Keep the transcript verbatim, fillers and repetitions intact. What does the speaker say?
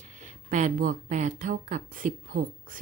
แปดบวกแปดเท่ากับสิบหก